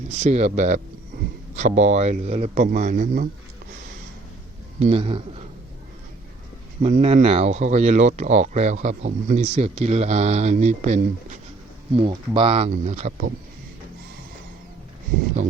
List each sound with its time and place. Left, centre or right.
0.1 s speech: right
4.8 s speech: right
6.8 s speech: right